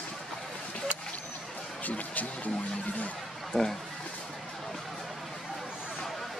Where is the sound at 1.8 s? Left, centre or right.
Left.